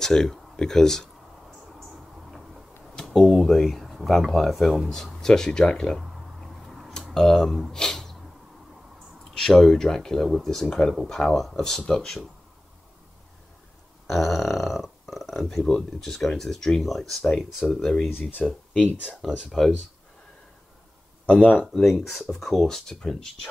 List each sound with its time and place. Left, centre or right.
0.0 s speech: centre
3.0 s speech: centre
6.9 s a sound: centre
9.3 s speech: centre
14.0 s a sound: centre
15.4 s speech: centre
17.5 s speech: centre
18.7 s speech: left
19.2 s speech: centre
21.8 s speech: centre